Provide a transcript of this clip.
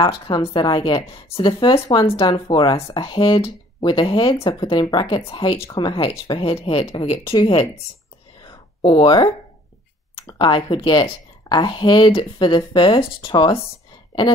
Outcomes that I get. So the first one's done for us, a head with a head, so I put that in brackets, H comma H for head, head. I could get two heads. Or I could get a head for the first toss and a